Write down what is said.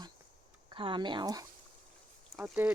ขาไม่เอา เอาแต่